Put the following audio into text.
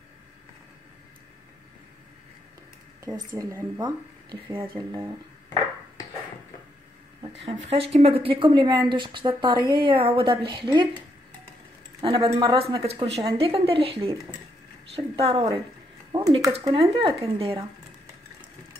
كاس ديال العنبه اللي فيها ديال la crème fraîche. كما قلت لكم اللي ما عندوش قشده طرية يعوضها بالحليب. أنا بعض المرات ما كتكونش عندي كندير الحليب، ماشي بالضروري، وملي كتكون عندي كنديرها.